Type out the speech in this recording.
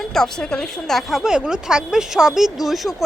টপসের collection দেখাবো, এগুলো থাকবে সবই 200।